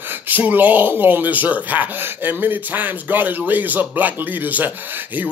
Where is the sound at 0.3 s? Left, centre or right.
Right.